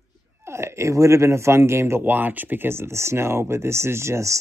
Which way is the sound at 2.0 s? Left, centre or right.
Right.